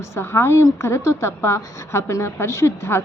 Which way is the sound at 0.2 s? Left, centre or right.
Left.